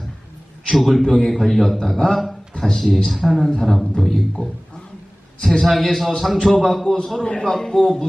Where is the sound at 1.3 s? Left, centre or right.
Centre.